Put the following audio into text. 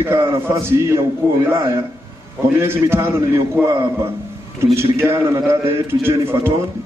Nafasi hii ya ukuu wa wilaya kwa miezi 5 niliyokuwa hapa, tulishirikiana na dada yetu Jennifer Ton.